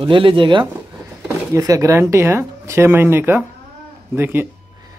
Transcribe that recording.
तो ले लीजिएगा, ये इसका गारंटी है 6 महीने का। देखिए।